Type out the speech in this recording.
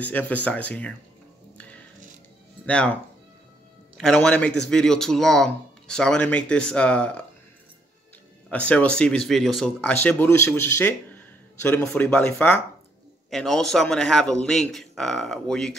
Emphasizing here. Now, I don't want to make this video too long, so I'm going to make this a several series video. So, Ashe Boru She, and also I'm going to have a link where you